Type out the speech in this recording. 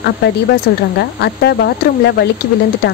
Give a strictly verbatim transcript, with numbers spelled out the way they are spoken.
அப்ப தீபா சொல்றாங்க, அத்தை பாத்ரூம்ல வழுக்கி விழுந்துட்டாங்க.